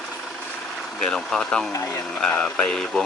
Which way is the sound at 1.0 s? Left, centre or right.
Centre.